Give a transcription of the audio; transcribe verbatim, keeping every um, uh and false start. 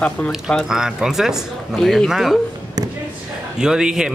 Top of my closet. Ah, entonces, no me digas nada. ¿Y tú? Yo dije.